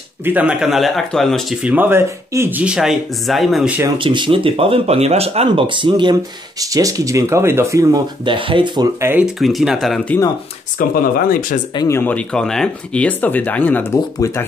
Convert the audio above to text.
Witam na kanale Aktualności Filmowe i dzisiaj zajmę się czymś nietypowym, ponieważ unboxingiem ścieżki dźwiękowej do filmu The Hateful Eight Quentina Tarantino, skomponowanej przez Ennio Morricone, i jest to wydanie na dwóch płytach.